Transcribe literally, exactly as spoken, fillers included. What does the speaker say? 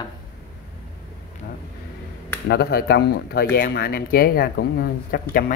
Đó. Nó có thời công thời gian mà anh em chế ra cũng chắc trăm mấy.